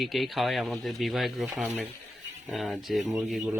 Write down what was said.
মুরগিকেই খাওয়াই। আমাদের বিভা এগ্রো ফার্মের যে মুরগিগুলো।